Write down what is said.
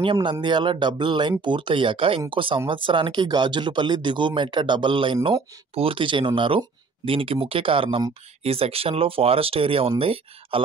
Nandyal double line పూర్తయ్యాక ఇంకో సంవత్సరానికి గాజులపల్లి దిగువమెట్ట డబుల్ లైన్ను పూర్తి చేయనున్నారు. దీనికి ముఖ్య కారణం ఈ సెక్షన్లో ఫారెస్ట్ ఏరియా ఉంది.